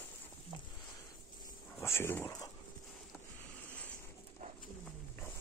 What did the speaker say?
Aferin oğluma.